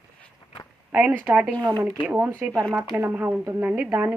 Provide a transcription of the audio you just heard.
పైన స్టార్టింగ్లో మనకి ఓం శ్రీ పరమాత్మే నమః ఉంటుందండి. దాన్ని